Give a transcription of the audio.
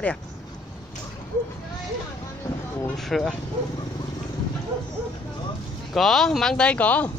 Đẹp. Ủ sữa. Có, mang tây có.